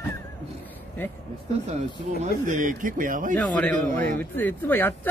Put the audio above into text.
え？スタさん、ウツボマジで結構やばい。でも俺、ウツボやっちゃ